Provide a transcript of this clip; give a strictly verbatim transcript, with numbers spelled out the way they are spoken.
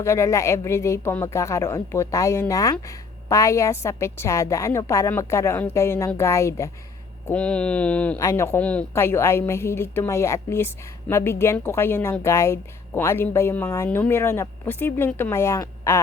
Mag-alala, everyday po magkakaroon po tayo ng paya sa petsada. Ano, para magkaroon kayo ng guide. Kung ano, kung kayo ay mahilig tumaya, at least mabigyan ko kayo ng guide kung alin ba yung mga numero na posibleng tumaya. Uh,